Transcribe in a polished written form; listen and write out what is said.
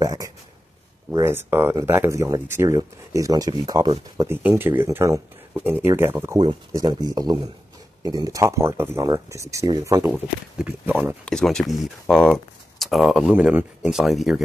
Back. Whereas in the back of the armor, the exterior is going to be copper, but the interior, internal, in the air gap of the coil is going to be aluminum. And then the top part of the armor, just exterior, the front door of the armor, is going to be aluminum inside the air gap.